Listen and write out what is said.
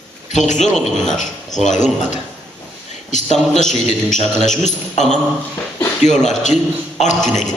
Çok zor oldu bunlar. Kolay olmadı. İstanbul'da şehit edilmiş arkadaşımız ama diyorlar ki Artvin'e gitti.